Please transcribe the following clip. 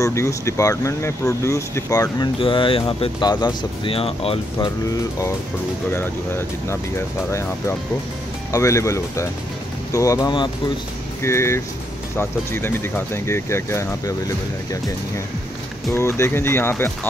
Produce department में। Produce department जो है यहाँ पे ताज़ा सब्जियाँ और फल और फ्रूट वगैरह जो है जितना भी है सारा यहाँ पे आपको अवेलेबल होता है। तो अब हम आपको इसके साथ साथ चीज़ें भी दिखाते हैं कि क्या क्या यहाँ पे अवेलेबल है, क्या क्या नहीं है। तो देखें जी, यहाँ पे।